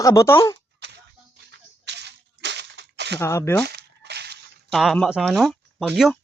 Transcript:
Kabutong? Grabe oh. Tama sa ano, bagyo.